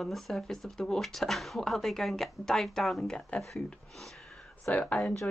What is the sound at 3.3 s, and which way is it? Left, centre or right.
Speech, left.